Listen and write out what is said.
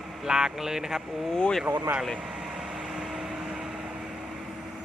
ลากันเลยนะครับโอ้ยร้อนมากเลย